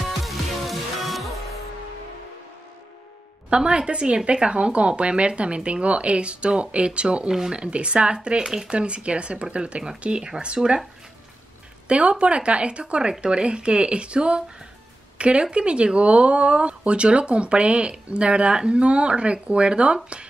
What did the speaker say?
Vamos a este siguiente cajón. Como pueden ver, también tengo esto hecho un desastre. Esto ni siquiera sé por qué lo tengo aquí, es basura. Tengo por acá estos correctores que esto creo que me llegó o yo lo compré, de verdad no recuerdo.